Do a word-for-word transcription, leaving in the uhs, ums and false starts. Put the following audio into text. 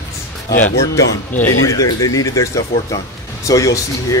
uh, Yeah. work done. They Yeah, yeah, needed their they needed their stuff worked on. So you'll see here.